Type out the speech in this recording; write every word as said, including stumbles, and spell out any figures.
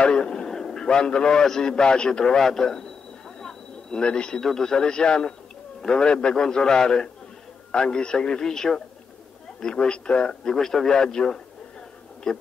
Quando l'oasi di pace trovata nell'Istituto Salesiano dovrebbe consolare anche il sacrificio di, questa, di questo viaggio che